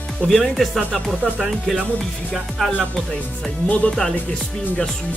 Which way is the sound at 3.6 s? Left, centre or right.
Left.